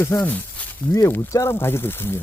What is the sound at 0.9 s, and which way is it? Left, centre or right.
Speech, centre.